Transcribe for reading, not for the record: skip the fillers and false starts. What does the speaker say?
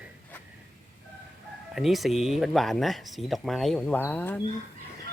อันนี้สีหวานๆนะ สีดอกไม้หวานๆ